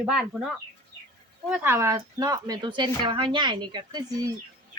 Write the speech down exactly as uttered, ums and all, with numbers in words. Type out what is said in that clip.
อยู่บ้านพู้นเนาะ โอ้ยถ้าว่าเนาะแม่นตู้เซ็นแต่ว่าเฮาย้ายนี่ก็คือสิ